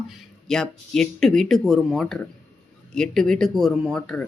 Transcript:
8 வீட்டுக்கு ஒரு மோட்ரு, 8 வீட்டுக்கு ஒரு மோட்ரு.